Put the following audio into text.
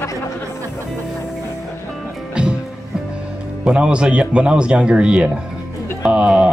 When I was younger, yeah.